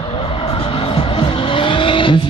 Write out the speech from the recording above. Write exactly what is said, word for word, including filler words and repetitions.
This